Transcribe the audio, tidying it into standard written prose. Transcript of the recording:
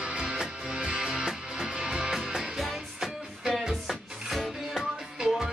Gangster fantasy, sipping on a 40.